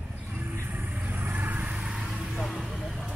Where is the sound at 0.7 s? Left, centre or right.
Right.